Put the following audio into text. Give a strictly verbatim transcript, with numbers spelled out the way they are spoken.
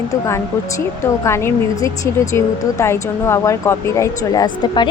কিন্তু গান করছি, তো গানের মিউজিক ছিল যেহেতু, তাই জন্য আবার কপিরাইট চলে আসতে পারে।